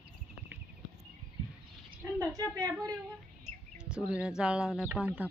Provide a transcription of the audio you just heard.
चुलीला जाळ लावलाय, पान.